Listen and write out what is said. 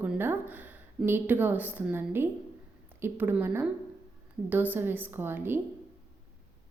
నీట్గా వస్తుందండి. ఇప్పుడు మనం దోశ వేసుకోవాలి.